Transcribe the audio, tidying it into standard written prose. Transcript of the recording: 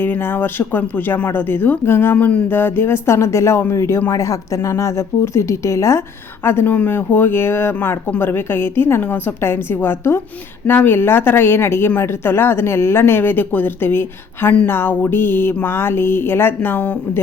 ದೇವಿನ ವರ್ಷಕ್ಕೊಮ್ಮೆ ಪೂಜೆ ಮಾಡೋದು ಇದು. ಗಂಗಮ್ಮನ ದೇವಸ್ಥಾನದ್ದೆಲ್ಲ ಒಮ್ಮೆ ವಿಡಿಯೋ ಮಾಡಿ ಹಾಕ್ತೇನೆ ನಾನು, ಅದು ಪೂರ್ತಿ ಡೀಟೇಲ. ಅದನ್ನು ಒಮ್ಮೆ ಹೋಗಿ ಮಾಡ್ಕೊಂಬರ್ಬೇಕಾಗೈತಿ. ನನಗೊಂದು ಸ್ವಲ್ಪ ಟೈಮ್ ಸಿಗುವಾತು. ನಾವು ಎಲ್ಲ ಥರ ಏನು ಅಡುಗೆ ಮಾಡಿರ್ತೇವಲ್ಲ, ಅದನ್ನೆಲ್ಲ ನೈವೇದ್ಯಕ್ಕೆ ಓದಿರ್ತೀವಿ. ಹಣ್ಣು, ಉಡಿ, ಮಾಲಿ ಎಲ್ಲ ನಾವು.